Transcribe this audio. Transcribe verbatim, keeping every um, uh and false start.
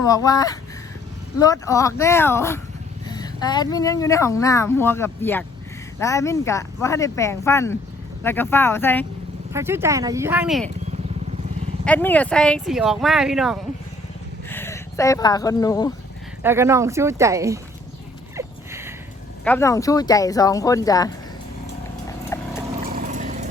บอกว่า รถออกแล้ว แอดมินยังอยู่ในห้องน้ำหัวกับเปียก แล้วแอดมินกะว่าได้แปรงฟัน แล้วก็ฝ้าวใส่ทักชื่อใจนะอยู่ทางนี้ แอดมินก็ใส่สีออกมาพี่น้อง ใส่ผ้าขนหนู แล้วก็น้องชู้ใจ กับน้องชู้ใจสองคนจ้ะ